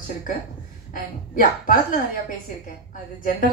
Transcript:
பிடிச்சிருக்கு. And yeah, படத்தில் நிறையா பேசியிருக்கேன். அது ஜென்ரல்.